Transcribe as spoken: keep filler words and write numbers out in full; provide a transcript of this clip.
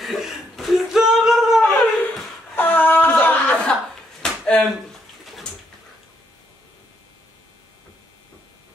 Em.